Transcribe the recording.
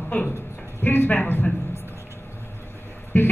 Байхгүй юу? Тэгж байгуулах юм.